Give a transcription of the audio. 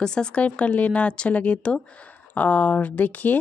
को सब्सक्राइब कर लेना अच्छा लगे तो। और देखिए।